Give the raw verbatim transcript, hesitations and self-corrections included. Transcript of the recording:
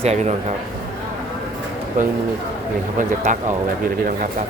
แซ่บพี่น้องครับ เบิ่งนี่ครับเพิ่นจะตักเอาแบบนี้เลยพี่น้องครับตัก